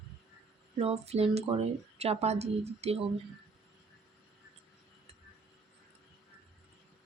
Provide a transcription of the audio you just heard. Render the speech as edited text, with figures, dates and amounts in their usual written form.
লো flame করে চাপা দিয়ে দিতে হবে।